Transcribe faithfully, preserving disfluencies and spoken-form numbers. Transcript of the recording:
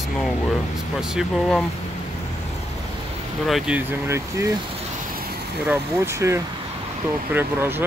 Новую. Спасибо вам, дорогие земляки и рабочие, кто преображает.